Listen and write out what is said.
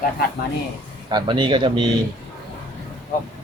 ก็ถัดมานี่ ถัดมานี่ก็จะมี พวก